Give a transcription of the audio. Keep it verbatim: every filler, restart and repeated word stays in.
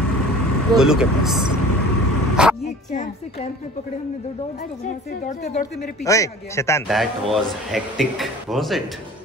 Golu के पास। ये camp से कैंप में पकड़े हमने दो डॉग्स, तो वहां से दौड़ते दौड़ते मेरे पीछे आ गया। शैतान। That was hectic, was it?